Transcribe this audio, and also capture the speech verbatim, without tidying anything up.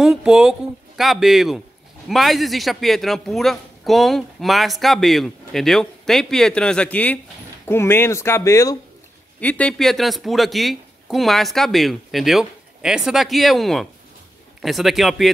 Um pouco cabelo. Mas existe a Pietrain pura com mais cabelo, entendeu? Tem Pietrains aqui com menos cabelo e tem Pietrains pura aqui com mais cabelo, entendeu? Essa daqui é uma. Essa daqui é uma Pietrain.